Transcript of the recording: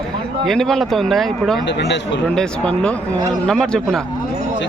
ఎన్ని పళ్ళతో ఉందా ఇప్పుడు? రెండేసి పళ్ళు. నంబర్ చెప్పునా?